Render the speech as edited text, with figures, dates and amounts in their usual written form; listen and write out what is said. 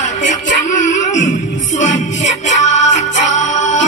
स्वच्छता।